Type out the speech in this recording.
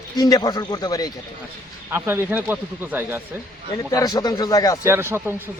তিনটে ফসল করতে পারি এই ক্ষেত্রে। আপনার এখানে কতটুকু জায়গা আছে? এখানে 13 শতাংশ জায়গা আছে। 13 শতাংশ।